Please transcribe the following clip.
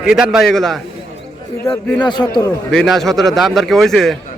কি ধান ভাই এগুলা? এটা বিনা 17। বিনা 17। দাম দর কি হয়েছে?